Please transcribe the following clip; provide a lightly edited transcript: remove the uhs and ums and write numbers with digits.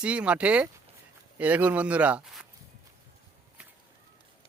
মাঠে। এ দেখুন বন্ধুরা।